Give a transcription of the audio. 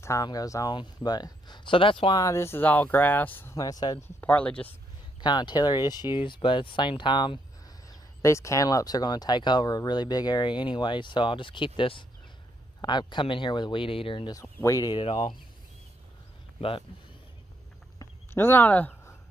Time goes on. But so that's why this is all grass. Like I said, partly just kind of tiller issues, but at the same time, these cantaloupes are going to take over a really big area anyway, so I'll just keep this. I come in here with a weed eater and just weed eat it all. But there's not a